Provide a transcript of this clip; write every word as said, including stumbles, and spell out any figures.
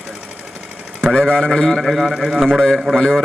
പഴയ കാലങ്ങളിൽ നമ്മുടെ മലയോര.